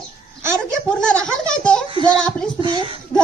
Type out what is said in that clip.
आरोग्यपूर्ण राहाल काय ते जर आपली स्त्री?